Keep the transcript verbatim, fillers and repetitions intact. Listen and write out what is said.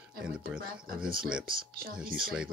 And the breath of his lips shall he slay.